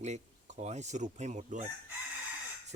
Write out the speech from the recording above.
เลขขอให้สรุปให้หมดด้วย